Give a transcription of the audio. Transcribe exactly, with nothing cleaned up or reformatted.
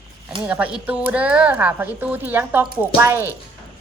อันนี้กับผักอีตูเด้อค่ะผักอีตูที่ยังตอกปลูกไว้